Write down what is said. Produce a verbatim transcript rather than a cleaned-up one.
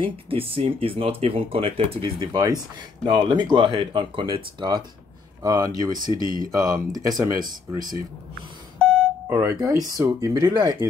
Think the SIM is not even connected to this device. Now let me go ahead and connect that, and you will see the um, the S M S received. All right guys, so immediately I